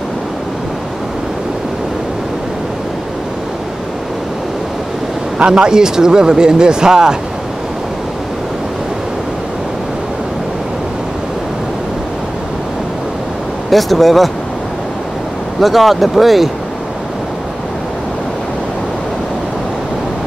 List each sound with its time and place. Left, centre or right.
5.4 s speech: right
13.7 s speech: centre
15.6 s speech: centre